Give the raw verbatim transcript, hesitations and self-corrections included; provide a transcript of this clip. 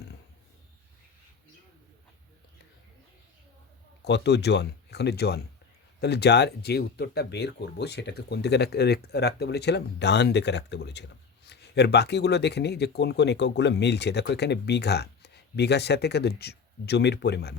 কতজন, এখানে জন। তাহলে যার যে উত্তরটা বের করব সেটাকে কোন দিকে রাখতে বলেছিলাম? ডান দিকে রাখতে বলেছিলাম। এর বাকিগুলো দেখে নিই যে কোন কোন এককগুলো মিলছে। দেখো এখানে বিঘা, বিঘার সাথে কিন্তু জমির পরিমাণ।